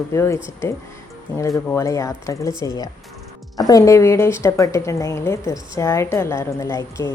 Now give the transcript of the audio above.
ഉപയോഗിച്ചിട്ട് നിങ്ങളിതുപോലെ യാത്രകൾ ചെയ്യുക. അപ്പോൾ എന്റെ വീഡിയോ ഇഷ്ടപ്പെട്ടിട്ടുണ്ടെങ്കിൽ തീർച്ചയായിട്ടും എല്ലാവരും ഒന്ന് ലൈക്ക് ചെയ്യുക.